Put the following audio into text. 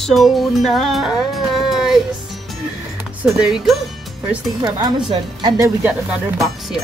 So nice. So there you go. First thing from Amazon. And then we got another box here.